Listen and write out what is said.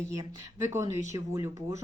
Виконуючи волю Божу.